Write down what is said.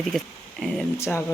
এদিকে চা।